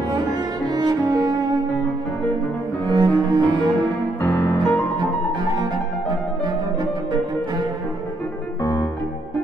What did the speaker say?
(no speech)